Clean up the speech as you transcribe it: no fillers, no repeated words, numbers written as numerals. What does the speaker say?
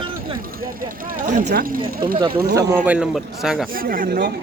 त्यांचा. तुमचा mobile number सांगा. 96.